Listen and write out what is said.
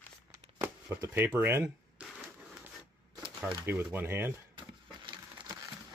Put the paper in. Hard to do with one hand.